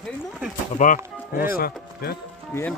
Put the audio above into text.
Papá, ¿cómo está? ¿Bien? Bien.